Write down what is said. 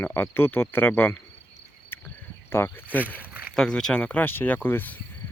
А тут от треба. Так, це так, звичайно, краще. Я колись.